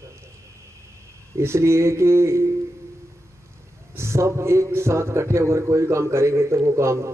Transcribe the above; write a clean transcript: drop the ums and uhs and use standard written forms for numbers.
इसलिए कि सब एक साथ इकट्ठे होकर कोई काम करेंगे तो वो काम।